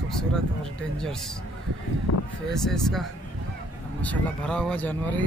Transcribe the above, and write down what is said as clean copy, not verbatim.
खूबसूरत और dangerous face है इसका, माशाल्लाह भरा हुआ जानवर है।